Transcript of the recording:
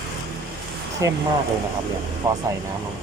เข้มมากเลยนะครับเนี่ยพอใส่น้ำลง